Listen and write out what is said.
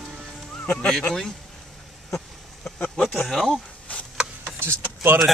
Vehicling? What the hell? Just bought a